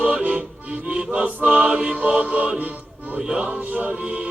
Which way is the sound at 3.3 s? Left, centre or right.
Centre.